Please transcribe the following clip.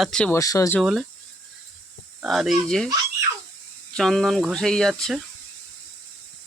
যাচ্ছে বর্ষা হয়েছে বলে। আর এই যে চন্দন ঘষেই যাচ্ছে।